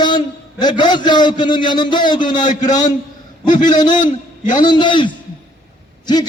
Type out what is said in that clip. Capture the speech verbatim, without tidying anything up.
Ve Gazze halkının yanında olduğunu haykıran bu filonun yanındayız. Çünkü